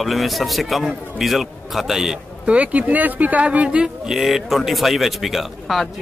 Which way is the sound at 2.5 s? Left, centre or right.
Right.